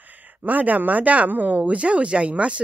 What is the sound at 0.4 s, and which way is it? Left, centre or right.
Speech, right.